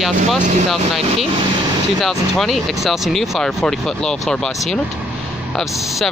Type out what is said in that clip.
Bus 2019, 2020 Xcelsior New Flyer 40-foot low floor bus unit of